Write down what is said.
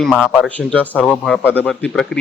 महापारेषणच्या सर्व पदभरती प्रक्रिया.